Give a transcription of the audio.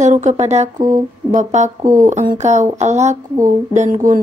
Seru kepadaku, Bapakku, Engkau Allahku dan gunung.